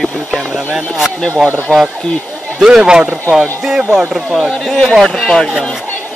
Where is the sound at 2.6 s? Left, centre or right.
Centre.